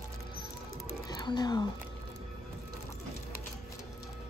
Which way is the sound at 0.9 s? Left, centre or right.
Centre.